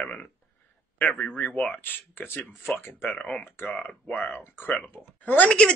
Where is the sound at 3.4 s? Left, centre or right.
Left.